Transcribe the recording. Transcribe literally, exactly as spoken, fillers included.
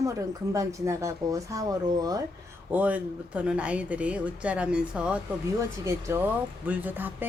삼월은 금방 지나가고 사월, 오월, 오월부터는 아이들이 웃자라면서 또 미워지겠죠. 물도 다 빼.